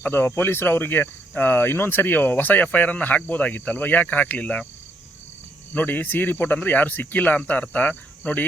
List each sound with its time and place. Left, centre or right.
0.0 s speech: left
5.7 s speech: left